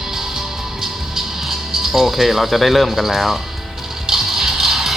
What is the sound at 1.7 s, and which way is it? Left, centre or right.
Speech, centre.